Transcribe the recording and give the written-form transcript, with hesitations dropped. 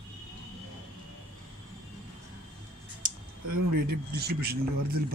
இதனுடைய டிஸ்ட்ரிபியூஷன் இங்கே வருது.